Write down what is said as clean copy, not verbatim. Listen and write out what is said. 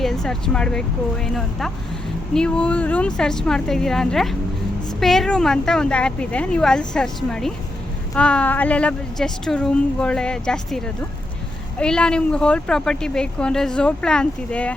ಎಲ್ಲಿ ಸರ್ಚ್ ಮಾಡಬೇಕು ಏನು ಅಂತ. ನೀವು ರೂಮ್ ಸರ್ಚ್ ಮಾಡ್ತಾಯಿದ್ದೀರಾ ಅಂದರೆ ಸ್ಪೇರ್ ರೂಮ್ ಅಂತ ಒಂದು ಆ್ಯಪ್ ಇದೆ, ನೀವು ಅಲ್ಲಿ ಸರ್ಚ್ ಮಾಡಿ. ಅಲ್ಲೆಲ್ಲ ಜಸ್ಟ್ ರೂಮ್ಗಳೇ ಜಾಸ್ತಿ ಇರೋದು. ಇಲ್ಲ ನಿಮ್ಗೆ ಹೋಲ್ ಪ್ರಾಪರ್ಟಿ ಬೇಕು ಅಂದರೆ ಝೋಪ್ಲಾ ಅಂತಿದೆ.